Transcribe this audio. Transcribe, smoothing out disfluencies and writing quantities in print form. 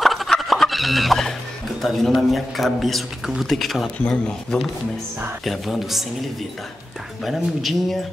Eu tá vindo na minha cabeça o que que eu vou ter que falar pro meu irmão. Vamos começar gravando sem ele ver, tá? Tá. Vai na miudinha.